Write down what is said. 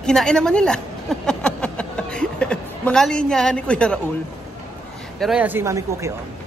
Kinain naman nila. Mga linyahan ni Kuya Raul. Pero ayan, si Mami Cookie, oh.